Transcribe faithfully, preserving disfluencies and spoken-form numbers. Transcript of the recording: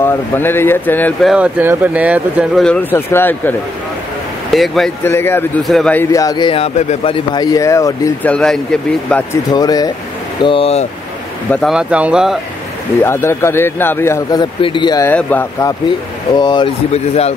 और बने रहिए चैनल पे, और चैनल पे नए हैं तो चैनल को जरूर सब्सक्राइब करें। एक भाई चले गए, अभी दूसरे भाई भी आ गए। यहाँ पे व्यापारी भाई है और डील चल रहा है, इनके बीच बातचीत हो रहे हैं। तो बताना चाहूँगा अदरक का रेट ना अभी हल्का सा पिट गया है काफ़ी, और इसी वजह से।